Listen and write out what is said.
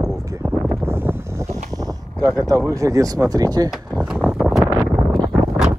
Как это выглядит, смотрите.